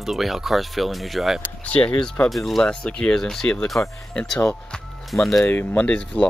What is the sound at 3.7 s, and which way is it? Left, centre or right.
Speech, left.